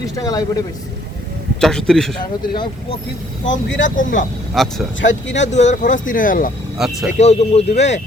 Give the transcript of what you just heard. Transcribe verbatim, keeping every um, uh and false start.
তিরিশ টাকা লাইভ বেশি। চারশো তিরিশ। চারশো তিরিশ। আমার ক- কি- কম কিনা কম লাভ। আচ্ছা। ষাট কিনা দুই হাজার খরচ, তিন হাজার লাভ। আচ্ছা। কেউ ওইরকম করে দিবে।